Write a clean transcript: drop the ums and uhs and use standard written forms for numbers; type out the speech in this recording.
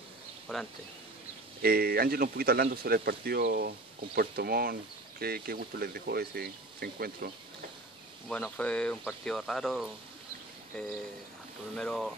Volante. Ángelo, un poquito hablando sobre el partido con Puerto Montt, ¿qué gusto les dejó ese encuentro? Bueno, fue un partido raro. Lo primero,